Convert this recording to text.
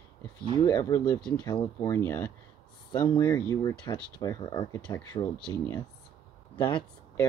If you ever lived in California, somewhere you were touched by her architectural genius. That's